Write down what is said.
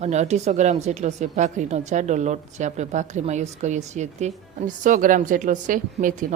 અને 250 ગ્રામ જેટલો છે ભાખરીનો જાડો લોટ, જે આપણે ભાખરીમાં યુઝ કરીએ છીએ તે, અને 100 ગ્રામ જેટલો છે મેથીનો.